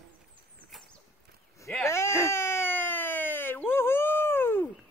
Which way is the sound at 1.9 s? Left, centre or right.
Left.